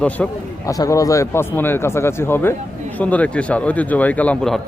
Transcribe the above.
দর্শক, আশা করা যায় 5 মনের কাছাকাছি হবে। সুন্দর একটি সার, ঐতিহ্যবাহী কালামপুর হাট।